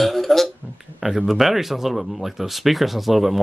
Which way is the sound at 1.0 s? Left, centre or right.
Centre.